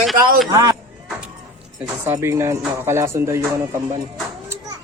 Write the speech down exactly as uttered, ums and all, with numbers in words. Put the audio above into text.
Nagsasabing na nakakalason daw yung ano, tamban.